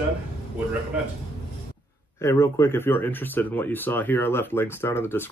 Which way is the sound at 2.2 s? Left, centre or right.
Centre.